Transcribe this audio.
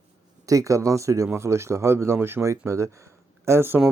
Tekrardan söylüyorum arkadaşlar. Harbiden hoşuma gitmedi. En son.